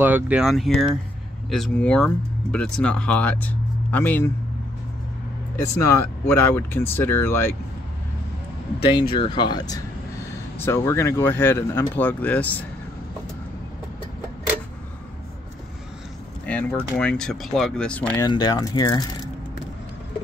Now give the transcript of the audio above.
Plug down here is warm, but it's not hot. I mean, it's not what I would consider like danger hot. So we're gonna go ahead and unplug this. And we're going to plug this one in down here.